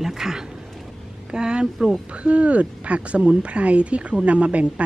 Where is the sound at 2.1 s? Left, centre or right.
Right.